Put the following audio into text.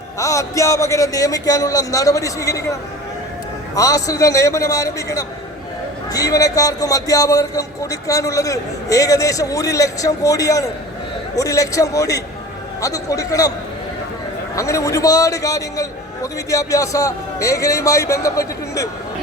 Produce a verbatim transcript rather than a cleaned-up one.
ആ അധ്യാപകരെ നിയമിക്കാനുള്ള നടപടി സ്വീകരിക്കണം. ആശ്രിത നിയമനം ആരംഭിക്കണം. ജീവനക്കാർക്കും അധ്യാപകർക്കും കൊടുക്കാനുള്ളത് ഏകദേശം ഒരു ലക്ഷം കോടിയാണ്. ഒരു ലക്ഷം കോടി, അത് കൊടുക്കണം. അങ്ങനെ ഒരുപാട് കാര്യങ്ങൾ പൊതുവിദ്യാഭ്യാസ മേഖലയുമായി ബന്ധപ്പെട്ടിട്ടുണ്ട്.